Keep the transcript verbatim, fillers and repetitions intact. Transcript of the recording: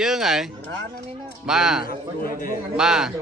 យើងហើយបាទបាទ។